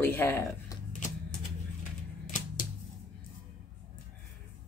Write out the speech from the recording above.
We have.